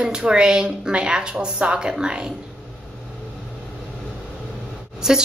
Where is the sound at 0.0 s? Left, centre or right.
Centre.